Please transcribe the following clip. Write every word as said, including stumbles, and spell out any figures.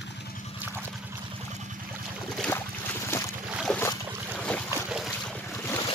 (no speech)